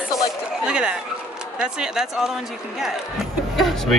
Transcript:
Look at that. That's it. That's all the ones you can get. So we